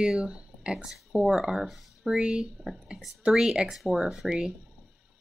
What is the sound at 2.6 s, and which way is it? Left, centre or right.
Speech, centre.